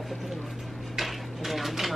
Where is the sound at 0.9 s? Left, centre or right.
Centre.